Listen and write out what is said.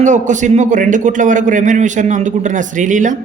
ఒక్క సినిమాకు 2 కోట్ల వరకు రెమ్యునరేషన్ అందుకుంటున్న శ్రీలీల.